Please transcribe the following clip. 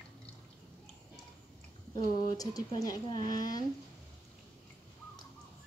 Tuh, jadi banyak kan?